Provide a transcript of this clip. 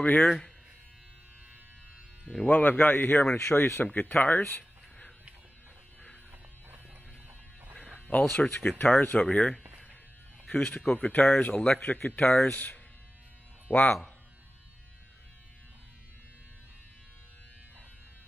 Over here. And while I've got you here, I'm going to show you some guitars. All sorts of guitars over here. Acoustical guitars, electric guitars. Wow.